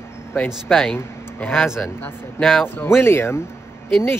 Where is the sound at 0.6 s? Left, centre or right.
Centre.